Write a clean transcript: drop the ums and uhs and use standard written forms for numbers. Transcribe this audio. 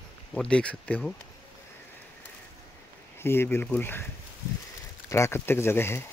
और देख सकते हो ये बिल्कुल प्राकृतिक जगह है।